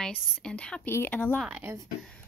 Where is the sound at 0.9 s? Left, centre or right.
Left.